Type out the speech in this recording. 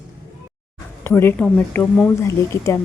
थोडे टोमॅटो मऊ झाले की त्या.